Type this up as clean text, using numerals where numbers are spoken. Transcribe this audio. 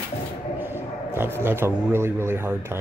That's a really, really hard time.